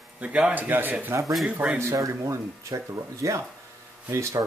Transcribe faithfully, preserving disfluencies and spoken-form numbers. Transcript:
The guy, he had The guy said, "Can I bring the car in two brand new Saturday morning and check the rocks?" Yeah. And he started.